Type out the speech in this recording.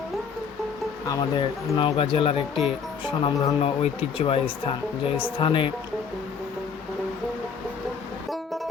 আমাদের নওগাঁ জেলার একটি স্বনামধন্য ঐতিহ্যবাহী স্থান, যে স্থানে।